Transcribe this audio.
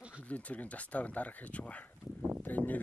Хөлийн цэргийн заставын дарга хийж байгаа. Тэгээ энийг.